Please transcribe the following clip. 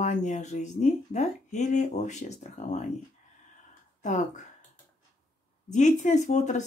Жизни, да, или общее страхование. Так, деятельность в отрасли.